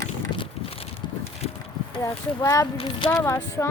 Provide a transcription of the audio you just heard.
Evet arkadaşlar, bayağı bir rüzgar var şu an.